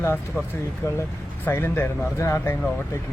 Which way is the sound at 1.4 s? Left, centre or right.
Left.